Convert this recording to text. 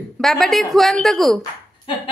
ବାବା ଟିକେ ଖୁଆନ୍ତୁ ତାକୁ।